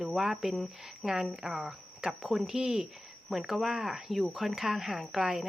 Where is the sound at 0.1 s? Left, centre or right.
Centre.